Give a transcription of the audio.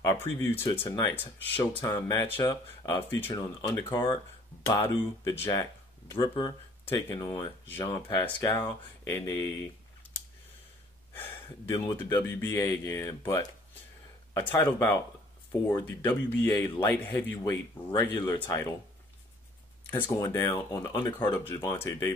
Our preview to tonight's Showtime matchup featuring on the undercard, Badou the Jack Ripper taking on Jean Pascal in a dealing with the WBA again, but a title bout for the WBA light heavyweight regular title that's going down on the undercard of Gervonta